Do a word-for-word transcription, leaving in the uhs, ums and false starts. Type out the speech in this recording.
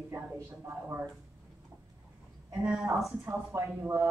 foundation dot org. And then also tell us why you love.